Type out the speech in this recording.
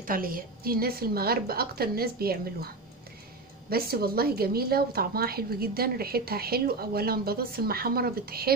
إيطالية دي الناس المغاربة أكتر ناس بيعملوها، بس والله جميلة وطعمها حلو جدا، ريحتها حلو. اولا البطاطس المحمرة بتحب.